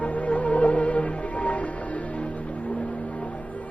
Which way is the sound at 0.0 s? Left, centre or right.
Left.